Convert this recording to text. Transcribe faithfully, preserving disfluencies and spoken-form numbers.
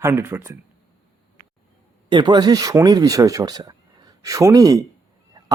Hundred percent. এরপর আসি শনির বিষয়ে চর্চা। শনি।